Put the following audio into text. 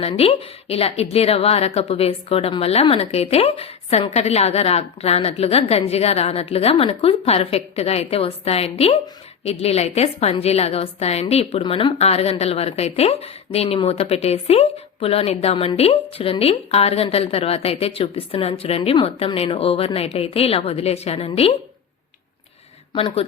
అండి. ఇలా ఇడ్లీ రవ్వ అరకప్పు వేసుకోవడం వల్ల మనకైతే సంకటిలాగా రానట్లుగా, గంజిగా రానట్లుగా మనకు పర్ఫెక్ట్గా అయితే వస్తాయండి. ఇడ్లీలు అయితే స్పంజీ లాగా వస్తాయండి. ఇప్పుడు మనం 6 గంటల వరకు అయితే దీన్ని మూత పెట్టేసి పులవనిద్దామండి. చూడండి, 6 గంటల తర్వాత అయితే చూపిస్తున్నాను. చూడండి, మొత్తం నేను ఓవర్ నైట్ అయితే ఇలా వదిలేశానండి. మనకు.